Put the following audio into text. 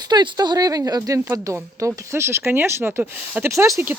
Стоїть 100 гривень один поддон. То слышишь, конечно, то. А ти представляєш, скільки